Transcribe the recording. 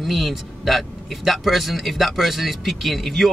Means that if that person is picking, if you're